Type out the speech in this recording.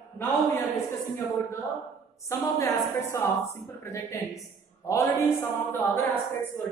Now we are discussing about the some of the aspects of simple present tense. Already some of the other aspects were